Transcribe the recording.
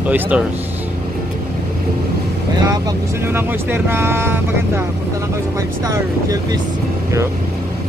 Oysters. Kaya pag gusto nyo ng oyster na maganda, punta lang kayo sa 5 Star Shellfish. Yep.